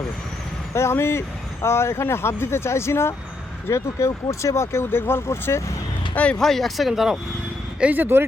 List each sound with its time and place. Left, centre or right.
0.7 s speech: left
6.4 s speech: centre
7.8 s speech: right